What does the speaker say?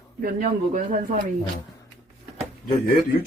몇 년 묵은 산삼인가. 야, 얘도.